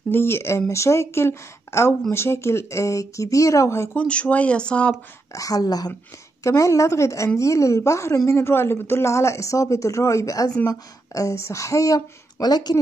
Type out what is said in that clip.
لمشاكل أو مشاكل كبيرة، وهيكون شوية صعب حلها. كمان لدغة قنديل البحر من الرؤى اللي بتدل على إصابة الرائي بأزمة صحية، ولكن.